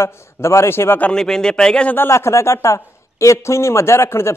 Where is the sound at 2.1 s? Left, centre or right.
Left.